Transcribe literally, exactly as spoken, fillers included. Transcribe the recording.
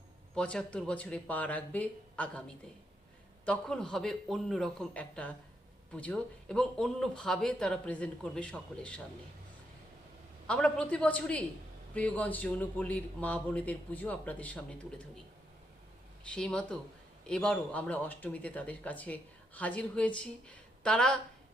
পঁচাত্তর বছরে পা রাখবে আগামীতে, তখন হবে অন্যরকম একটা পুজো এবং অন্যভাবে তারা প্রেজেন্ট করবে সকলের সামনে। আমরা প্রতি বছরই প্রিয়গঞ্জ যৌনপল্লীর মা বোনেদের পুজো আপনাদের সামনে তুলে ধরি। সেই মতো এবারও আমরা অষ্টমীতে তাদের কাছে হাজির হয়েছি। তারা।